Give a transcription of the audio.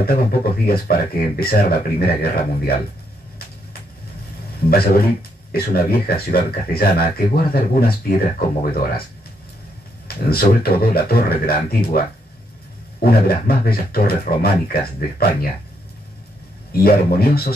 Faltaban pocos días para que empezara la Primera Guerra Mundial. Valladolid es una vieja ciudad castellana que guarda algunas piedras conmovedoras. Sobre todo la Torre de la Antigua, una de las más bellas torres románicas de España, y armoniosos.